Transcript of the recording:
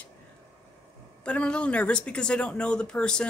But I'm a little nervous because I don't know the person.